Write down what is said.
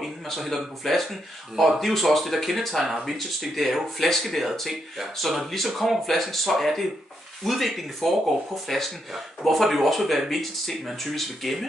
Inden man så hælder den på flasken. Og det er jo så også det, der kendetegner vintage ting, det er jo flaskelagret ting. Så når det ligesom kommer på flasken, så er det udviklingen foregår på flasken. Hvorfor det jo også vil være en vintage ting, man typisk vil gemme.